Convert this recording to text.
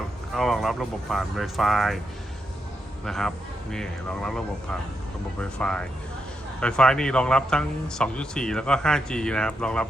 ก็รองรับระบบผ่าน Wi-Fi นะครับ นี่รองรับระบบผ่านระบบ Wi-Fi Wi-Fi นี่รองรับทั้ง 2.4 แล้วก็ 5G นะครับ รองรับ